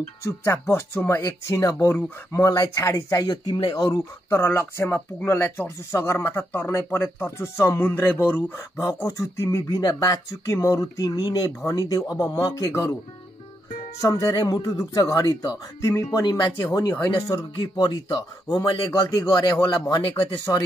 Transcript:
चुपचाप बस्छु म एकछिन बरु, मलाई छाडी चाहियो तिमीलाई अरू, तर लक्ष्यमा पुग्नलाई चढ्छु सगरमाथा, तर्नै परे तर्छु समुद्रै बरु। भएको छु तिमी बिना बाँच्छु कि मरु, तिमी नै भनिदेऊ अब म के गरौँ। सम्झेरै मुटु दुख्छ घरि त, तिमी पनि मान्छे हो नि होइन स्वर्गकी परी त। हो मैले गल्ती गरे होला भनेको थिएँ सरी।